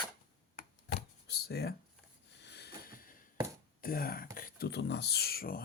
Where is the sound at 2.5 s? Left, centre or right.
Left.